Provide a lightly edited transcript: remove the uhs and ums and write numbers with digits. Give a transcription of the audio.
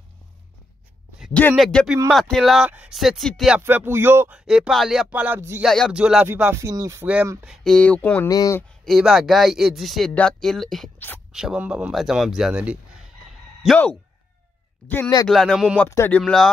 Gen nèg depi maten la, se ti te y ap fè pou yo, e pale y ap pale, y ap di yo lavi pa fini frè m, e ou konnen, e bagay, e di se dat, e chè ban m pa di sa m ap di a tande. Yo! Gen nèg la nan moman w ap tande m la.